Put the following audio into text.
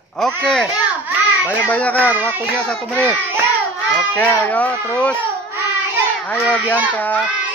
Oke. Banyak-banyakan, waktunya 1 menit. Oke, ayo terus. Ayo Bianca.